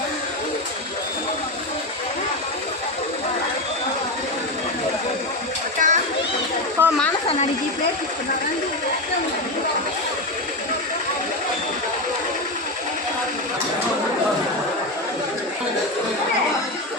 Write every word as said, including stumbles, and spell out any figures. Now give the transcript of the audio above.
ఓ మానస అడిగి ప్లేట్ తీసుకున్నారండి.